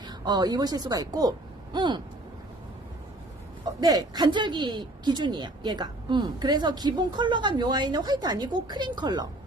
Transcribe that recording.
입으실 수가 있고, 네, 간절기 기준이에요, 얘가. 그래서 기본 컬러감 요 아이는 화이트 아니고 크림 컬러.